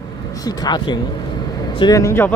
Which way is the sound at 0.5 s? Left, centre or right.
Centre.